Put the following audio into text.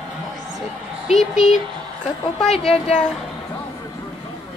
Said beep beep. Go bye, Dada.